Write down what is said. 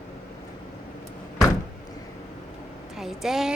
자, 이제